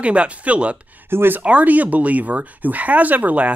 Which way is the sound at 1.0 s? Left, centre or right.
Right.